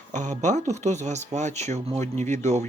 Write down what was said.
Багато хто з вас бачив модні відео в